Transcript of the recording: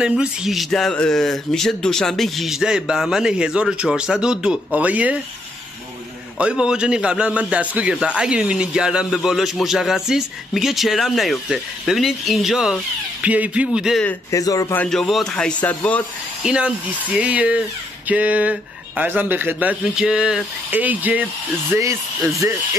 امروز 18 می‌شه دوشنبه 18 بهمن 1402. آقای باباجانی قبلا من دستگاه گرفتم. اگه می‌بینید گردن به بالاش مشخص نیست، می‌گه چهرم نیفته. ببینید اینجا PAP بوده 1050 وات، 800 وات. این هم DCA که عرضم به خدمتتون که AJ.